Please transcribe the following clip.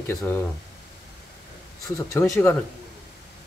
께서 수석 전 시간을.